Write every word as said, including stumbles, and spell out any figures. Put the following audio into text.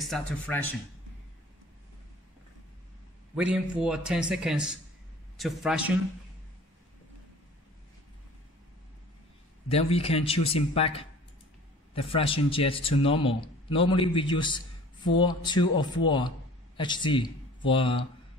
Start to flashing. Waiting for ten seconds to flashing. Then we can choosing back the flashing jet to normal. Normally we use four, two or four H Z for.